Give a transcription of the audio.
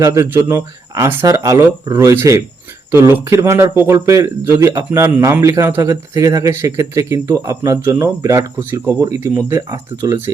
জন্য আশার আলো রয়েছে। তো লক্ষ্মীর ভাণ্ডার প্রকল্পের যদি আপনার নাম লেখানো থেকে থাকে, সেক্ষেত্রে কিন্তু আপনার জন্য বিরাট খুশির খবর ইতিমধ্যে আসতে চলেছে।